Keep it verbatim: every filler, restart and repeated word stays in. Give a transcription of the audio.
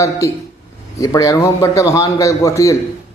இப்படி அனுபவம் பெற்ற மகான்கள் கோஷ்டியில்.